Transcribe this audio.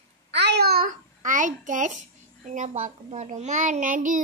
Ayo, I just kenapa baru mana di?